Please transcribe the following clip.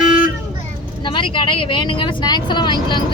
இந்த மாதிரி கடையை வேணுங்கிற ஸ்நாக்ஸ் எல்லாம் வாங்கிக்கலாங்க.